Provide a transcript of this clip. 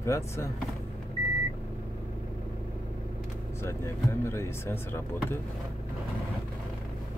Навигация. Задняя камера и сенсор работают.